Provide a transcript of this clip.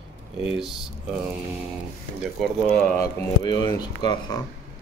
Es de acuerdo a como veo en su caja.